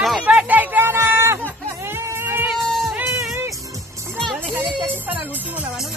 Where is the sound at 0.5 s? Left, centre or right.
Right.